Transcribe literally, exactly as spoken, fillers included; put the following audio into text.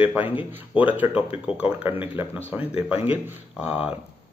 पाएंगे और अच्छे टॉपिक को कवर करने के लिए अपना समय दे पाएंगे। और।